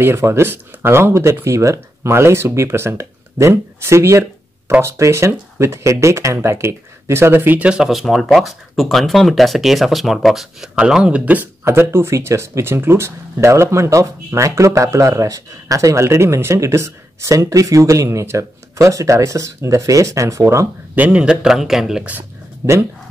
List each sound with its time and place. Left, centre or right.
0.0 s speech: right
11.6 s speech: right
20.9 s speech: centre
22.6 s speech: right